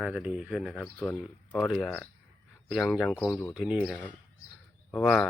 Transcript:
น่าจะดีขึ้นนะครับ ส่วนออเรีย ยังคงอยู่ที่นี่นะครับ เพราะว่า